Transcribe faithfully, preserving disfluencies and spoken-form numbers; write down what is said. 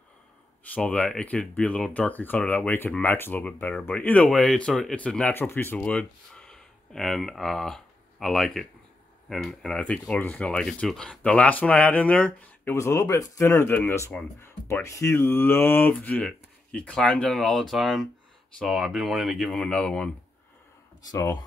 so that it could be a little darker color. That way it could match a little bit better. But either way, it's a, it's a natural piece of wood, and uh, I like it. And, and I think Odin's gonna like it too. The last one I had in there, it was a little bit thinner than this one, but he loved it. He climbed on it all the time. So I've been wanting to give him another one. So.